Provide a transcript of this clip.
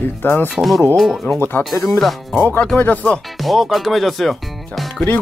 일단 손으로 이런 거 다 떼줍니다. 깔끔해졌어. 깔끔해졌어요. 자, 그리고.